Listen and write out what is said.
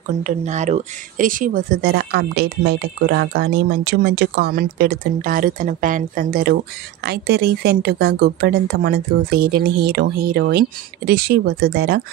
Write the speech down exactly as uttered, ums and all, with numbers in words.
కుంటున్నారు. రిషి వసుధర అప్డేట్స్ బయటకు రాగానే మంచి మంచి కామెంట్స్ పెడుతుంటారు తన ఫ్యాన్స్ అందరూ. అయితే రీసెంట్గా Guppedantha Manasu serial hero heroine Rishi Vasudhara.